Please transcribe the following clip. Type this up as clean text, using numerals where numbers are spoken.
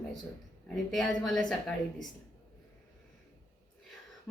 सांगायचं होतं आणि ते आज मला सकाळी दिसलं.